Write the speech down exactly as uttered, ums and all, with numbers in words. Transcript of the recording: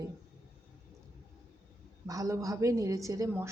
ভালোভাবে নেড়েচেড়ে।